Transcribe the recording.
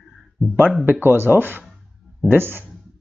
but because of this